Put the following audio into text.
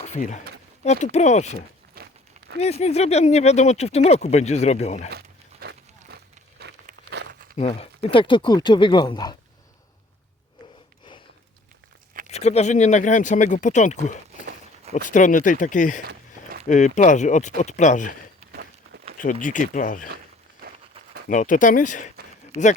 Chwilę. A tu proszę. Nie jest nic zrobione, nie wiadomo, czy w tym roku będzie zrobione. No i tak to kurczę wygląda. Szkoda, że nie nagrałem samego początku. Od strony tej takiej plaży, od plaży. Czy od dzikiej plaży. No to tam jest.